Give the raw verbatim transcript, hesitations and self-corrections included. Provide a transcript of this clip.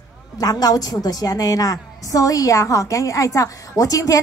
人𠢕唱就是按呢啦，所以啊吼，今日爱走，我今天。